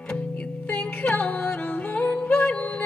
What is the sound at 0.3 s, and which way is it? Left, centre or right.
Music, left.